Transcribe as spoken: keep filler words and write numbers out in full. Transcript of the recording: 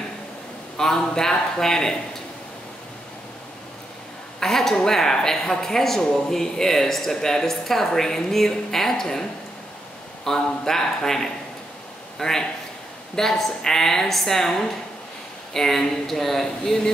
On that planet. I had to laugh at how casual he is about discovering a new atom on that planet. Alright, that's a sound, and uh, you.